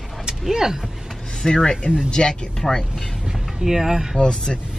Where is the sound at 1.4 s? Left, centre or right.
Centre.